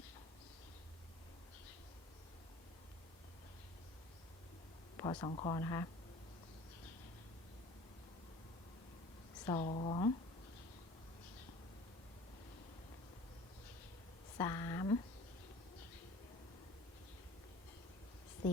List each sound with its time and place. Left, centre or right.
4.9 s speech: centre
9.5 s speech: centre
14.3 s speech: centre